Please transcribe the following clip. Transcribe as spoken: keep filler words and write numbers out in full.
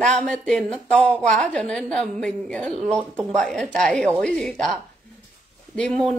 Nam ấy tiền nó to quá cho nên là mình lộn tùng bậy, chả hiểu cái gì cả. Đi mua.